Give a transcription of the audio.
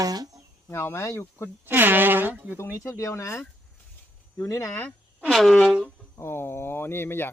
เหงาไหมอยู่คนเชือกเดียวนะอยู่ตรงนี้เชือกเดียวนะ อยู่นี่นะ อ๋อ นี่ไม่อยาก